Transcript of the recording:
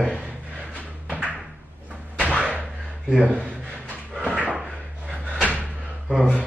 4, 5.